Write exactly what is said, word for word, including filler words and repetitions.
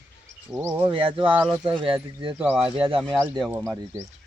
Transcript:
ઓહો, વ્યાજ આલો તો વ્યાજ જે તો વ્યાજ અમે આલ દેવું અમારી રીતે.